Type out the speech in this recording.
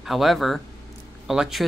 However, electricity